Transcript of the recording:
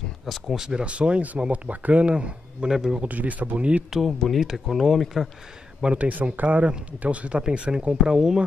As considerações, uma moto bacana, né, do meu ponto de vista bonita, econômica, manutenção cara. Então se você está pensando em comprar uma,